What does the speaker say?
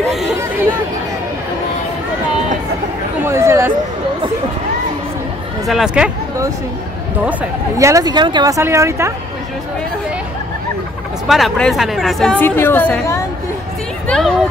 Como desde las 12. ¿Desde las qué? 12. 12. ¿Ya les dijeron que va a salir ahorita? Pues yo espero. Es para prensa, nenas, en City News, ¿eh? Sí, no.